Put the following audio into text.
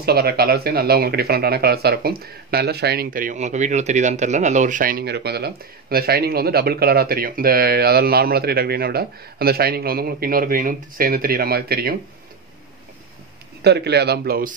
வர கலர்ஸே நல்லா உங்களுக்கு டிஃப்ரெண்ட்டான கலர்ஸாக இருக்கும். நல்ல ஷைனிங் தெரியும். உங்களுக்கு வீடியோவில் தெரியுதான்னு தெரியல, நல்ல ஒரு ஷைனிங் இருக்கும் இதில். அந்த ஷைனிங்கில் வந்து டபுள் கலராக தெரியும். இந்த அதாவது நார்மலாக தெரியுற க்ரீனை விட அந்த ஷைனிங்கில் வந்து உங்களுக்கு இன்னொரு க்ரீனும் சேர்ந்து தெரிகிற மாதிரி தெரியும். இந்த இருக்கு இல்லையா, அதான் ப்ளவுஸ்.